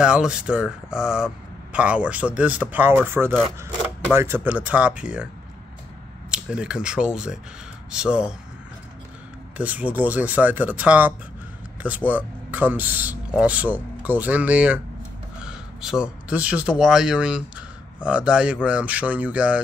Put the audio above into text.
Balaster power. So this is the power for the lights up in the top here, and it controls it. So this is what goes inside to the top. This is what comes also goes in there. So this is just the wiring diagram showing you guys.